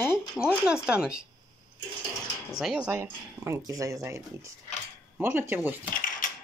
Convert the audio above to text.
Можно останусь? Зая, зая. Маленький зая, зая. Можно к тебе в гости?